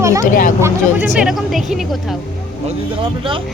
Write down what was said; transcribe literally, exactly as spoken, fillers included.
ভেতরে আগুন জ্বলছে। এরকম দেখিনি কোথাও। ভালো জিনিস দেখালাম এটা।